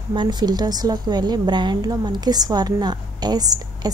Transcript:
మన ఫిల్టర్స్లోకి వెళ్ళి బ్రాండ్లో మనకి స్వర్ణ.